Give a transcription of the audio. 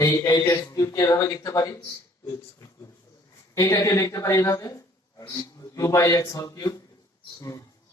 এই 8x কিউবকে এভাবে লিখতে পারি, এইটাকে লিখতে পারি এভাবে 2 by x whole cube.